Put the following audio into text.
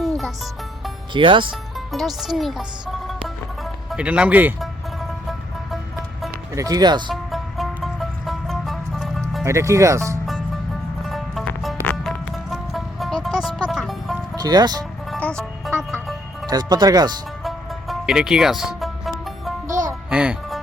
গাছ। কি গাছ? দারচিনি গাছ। এটার নাম কি? এটা কি গাছ? এটা কি গাছ? এটা তেজপাতা। কি গাছ? তেজপাতা। তেজপাতার গাছ। এটা কি গাছ? হ্যাঁ।